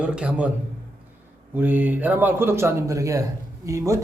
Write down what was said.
이렇게 한번 우리 애란마을 구독자님들에게 이